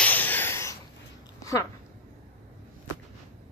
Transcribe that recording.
Huh.